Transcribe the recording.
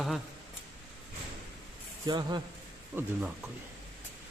Тяга одинакові.